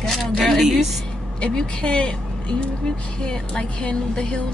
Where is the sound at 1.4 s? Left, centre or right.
Left.